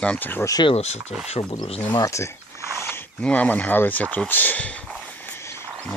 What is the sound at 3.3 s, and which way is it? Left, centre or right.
Speech, left.